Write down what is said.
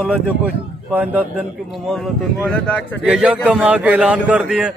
जो कुछ 5-10 दिन की मोहलत होती है, ये यकदम आके ऐलान कर दिए।